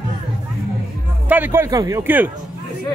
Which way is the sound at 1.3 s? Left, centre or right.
Centre.